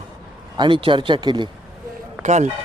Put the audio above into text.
आणि चर्चा केली. काल.